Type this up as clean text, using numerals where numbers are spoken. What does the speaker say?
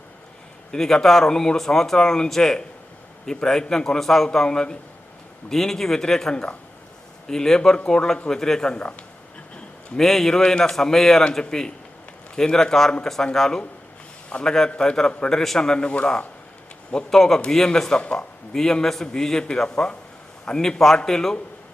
ఇది గత 2-3 సంవత్సరాల నుంచే ఈ ప్రయత్నం కొనసాగుతూ ఉన్నది. దీనికి వ్యతిరేకంగా, ఈ లేబర్ కోడ్లకు వ్యతిరేకంగా మే 20న సమ్మె చేయాలని చెప్పి కేంద్ర కార్మిక సంఘాలు, అట్లాగే తదితర ఫెడరేషన్లన్నీ కూడా మొత్తం ఒక బిఎంఎస్ తప్ప, బిఎంఎస్ బీజేపీ తప్ప అన్ని పార్టీలు.